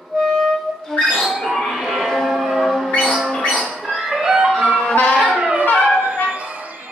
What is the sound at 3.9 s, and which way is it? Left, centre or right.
Music, centre.